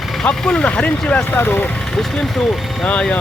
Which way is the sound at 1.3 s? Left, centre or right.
Left.